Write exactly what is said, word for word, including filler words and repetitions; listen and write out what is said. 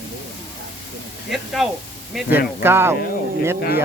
เจ็ดเก้าเม็ด เจ็ดเก้าเม็ดเดียว